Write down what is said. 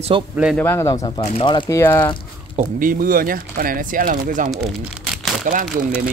Shop lên cho bác cái dòng sản phẩm đó là cái ủng đi mưa nhé. Con này nó sẽ là một cái dòng ủng để các bác dùng để mình.